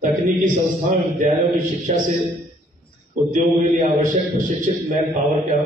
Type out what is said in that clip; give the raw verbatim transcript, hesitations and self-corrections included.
तकनीकी संस्थाओं, विद्यालयों की शिक्षा से उद्योगों के लिए आवश्यक प्रशिक्षित मैन पावर के।